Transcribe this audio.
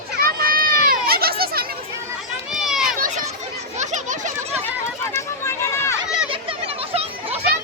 বসো, সামনে বসো। বসো, বসো, বসো, বসো। দেখতে হবে না, বসো, বসো।